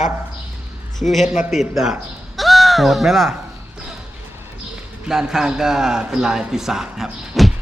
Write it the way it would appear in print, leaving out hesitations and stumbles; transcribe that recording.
ครับ ซื้อเพชรมาติดอ่ะ โหดไหมล่ะ ด้านข้างก็เป็นลายปีศาจครับ